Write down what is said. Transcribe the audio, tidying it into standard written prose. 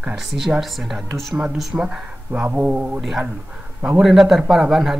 Karisija, risenda doucement, doucement, vavo de halo. Vavo renda taripara vani hali.